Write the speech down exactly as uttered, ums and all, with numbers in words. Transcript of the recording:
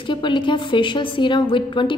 इसके ऊपर लिखा है facial serum with twenty.